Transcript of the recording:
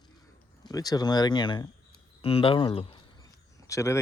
ഇത് ചെറുനാരങ്ങയാണ്, ഉണ്ടാവണുള്ളൂ, ചെറിയ.